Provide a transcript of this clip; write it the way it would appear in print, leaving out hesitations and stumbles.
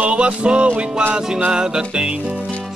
Sol a sol e quase nada tem.